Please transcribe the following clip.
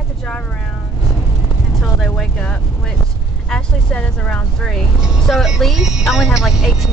I have to drive around until they wake up, which Ashley said is around 3. So at least I only have like 18